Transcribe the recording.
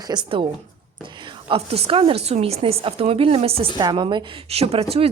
СТО. Автосканер сумісний з автомобільними системами, що працюють.